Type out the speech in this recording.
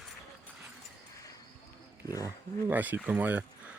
Насіка має.